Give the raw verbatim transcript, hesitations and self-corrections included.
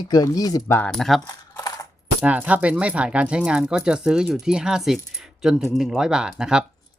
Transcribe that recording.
เกิน ยี่สิบ บาทนะครับ ถ้าเป็นไม่ผ่านการใช้งานก็จะซื้ออยู่ที่ ห้าสิบ จนถึง หนึ่งร้อย บาทนะครับ